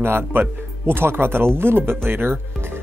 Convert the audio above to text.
Not, but we'll talk about that a little bit later.